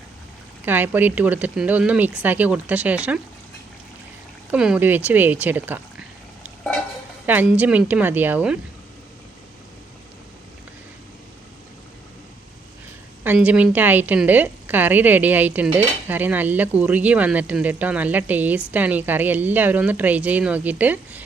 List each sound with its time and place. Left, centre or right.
0.6 s a woman's voice: centre
4.5 s a woman's voice: centre
13.2 s a woman's voice: centre